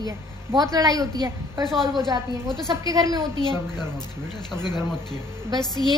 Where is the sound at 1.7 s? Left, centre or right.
Centre.